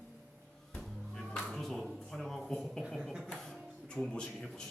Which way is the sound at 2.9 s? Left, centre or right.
Centre.